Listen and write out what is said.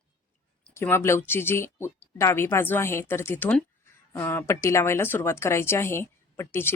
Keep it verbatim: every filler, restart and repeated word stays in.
किंवा ब्लाऊजची जी डावी बाजू आहे तर तिथून पट्टी लावायला सुरुवात करायची आहे. पट्टीची.